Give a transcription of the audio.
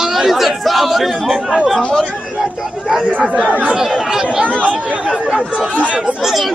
Sorry.